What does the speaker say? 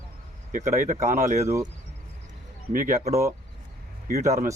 ఇక్కడైతే కానా లేదు, మీకు ఎక్కడో ఈటార్మ.